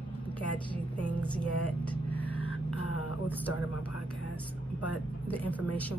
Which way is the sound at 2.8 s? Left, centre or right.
Left.